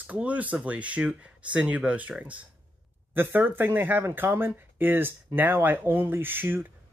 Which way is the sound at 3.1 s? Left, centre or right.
Right.